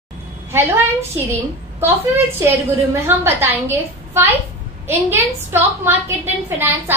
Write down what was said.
Hello, I am Shireen. Coffee with Share Guru में हम बताएंगे 5 Indian stock market and finance.